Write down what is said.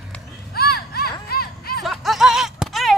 Sa,